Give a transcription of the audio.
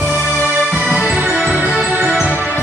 (no speech)